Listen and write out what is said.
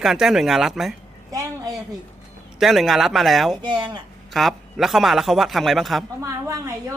การแจ้งหน่วยงานรัฐไหม แจ้งไอ้สิ แจ้งหน่วยงานรัฐมาแล้ว แดงอ่ะ ครับ แล้วเข้ามาแล้วเขาว่าทำไงบ้างครับ เขามาว่าไงโย